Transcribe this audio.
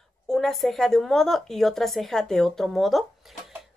Una ceja de un modo y otra ceja de otro modo.